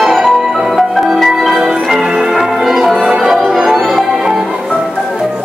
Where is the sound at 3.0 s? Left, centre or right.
Centre.